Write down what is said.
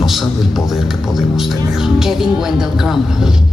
No sabe el poder que podemos tener. Kevin Wendell Crumb.